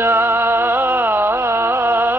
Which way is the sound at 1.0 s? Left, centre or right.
Right.